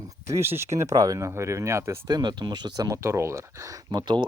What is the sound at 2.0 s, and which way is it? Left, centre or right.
Speech, right.